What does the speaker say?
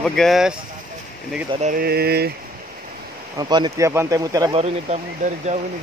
Guys, ini kita dari panitia Pantai Mutiara Baru, ini tamu dari jauh ini.